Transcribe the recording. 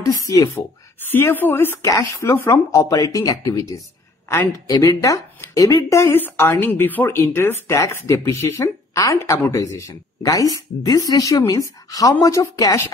What is CFO? CFO is cash flow from operating activities. And EBITDA? EBITDA is earning before interest, tax, depreciation and amortization. Guys, this ratio means how much of cash